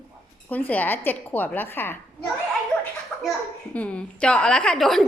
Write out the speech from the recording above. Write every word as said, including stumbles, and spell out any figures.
คุณเสือเจ็ดขวบแล้วค่ะ อายุเท่า อืมเจาะแล้วค่ะ โดน